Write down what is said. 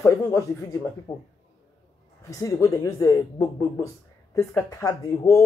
For even watch the video, my people. If you see the way they use the gbogbogbo, they scatter the whole.